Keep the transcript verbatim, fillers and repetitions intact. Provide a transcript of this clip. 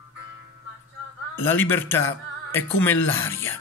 La libertà è come l'aria.